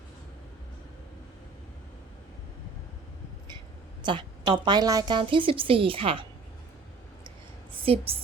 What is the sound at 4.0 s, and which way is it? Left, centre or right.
Speech, centre.